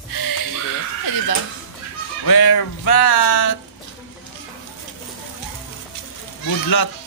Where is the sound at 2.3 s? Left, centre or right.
Left.